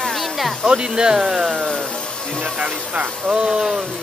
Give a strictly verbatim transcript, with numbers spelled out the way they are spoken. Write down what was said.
Dinda. Oh, Dinda. Dinda Kalista. Oh.